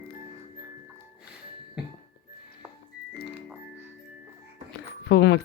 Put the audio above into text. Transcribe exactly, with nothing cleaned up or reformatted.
Фу, Максим.